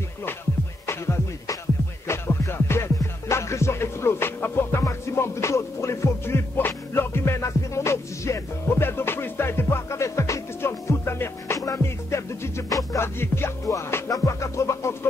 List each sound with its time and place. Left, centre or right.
0.8 s music: left
13.0 s music: left